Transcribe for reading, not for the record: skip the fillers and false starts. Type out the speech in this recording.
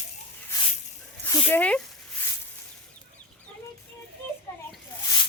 શું કહે?